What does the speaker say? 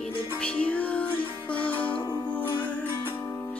In a beautiful world.